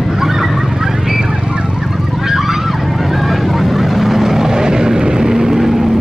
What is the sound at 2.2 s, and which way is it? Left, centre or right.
Honk, centre.